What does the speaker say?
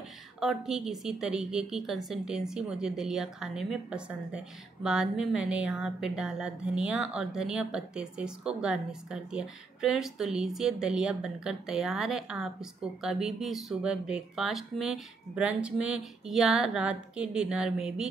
और ठीक इसी तरीके की कंसिस्टेंसी मुझे दलिया खाने में पसंद है। बाद में मैंने यहाँ पे डाला धनिया और धनिया पत्ते से इसको गार्निश कर दिया। फ्रेंड्स, तो लीजिए दलिया बनकर तैयार है। आप इसको कभी भी सुबह ब्रेकफास्ट में, ब्रंच में या रात के डिनर में भी।